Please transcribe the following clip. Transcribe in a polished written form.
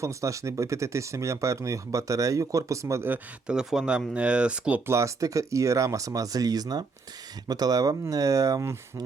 Оснащений 5000 мА батареєю. Корпус телефона склопластик і рама сама залізна, металева.